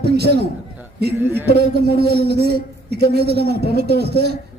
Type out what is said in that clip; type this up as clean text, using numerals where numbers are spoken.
Pension ఇప్పటివరకు 3000 ఉన్నది. ఇక మీద మన ప్రభుత్వం వస్తే.